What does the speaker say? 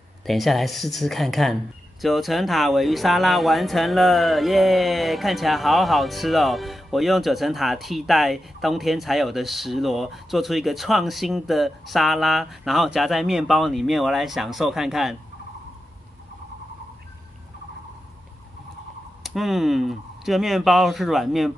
等一下来试吃看看。九层塔鲔鱼沙拉完成了，耶！看起来好好吃哦。我用九层塔替代冬天才有的莳萝，做出一个创新的沙拉，然后夹在面包里面，我来享受看看。这个面包是软面。